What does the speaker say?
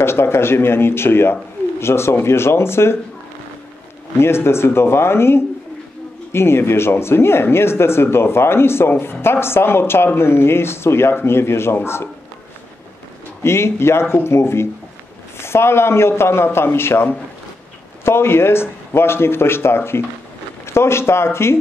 Taka ziemia niczyja, że są wierzący, niezdecydowani i niewierzący. Nie, niezdecydowani są w tak samo czarnym miejscu jak niewierzący. I Jakub mówi, fala miotana tam i siam, to jest właśnie ktoś taki. Ktoś taki,